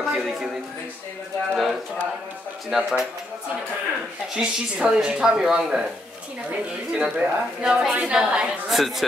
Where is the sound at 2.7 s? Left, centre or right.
Centre.